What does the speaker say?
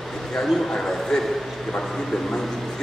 Este año agradecer que participen más instituciones.